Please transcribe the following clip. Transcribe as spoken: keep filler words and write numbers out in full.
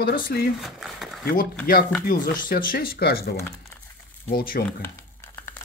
Подросли. И вот я купил за шестьдесят шесть каждого волчонка.